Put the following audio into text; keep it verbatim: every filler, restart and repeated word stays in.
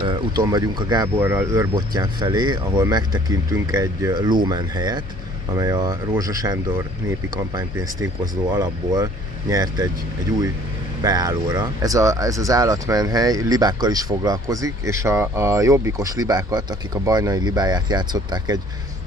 Úton vagyunk a Gáborral Őrbottyán felé, ahol megtekintünk egy lómenhelyet, amely a Rózsa Sándor népi kampánypénz tékozló alapból nyert egy, egy új beállóra. Ez, a, ez az állatmenhely libákkal is foglalkozik, és a, a jobbikos libákat, akik a Bajnai libáját játszották egy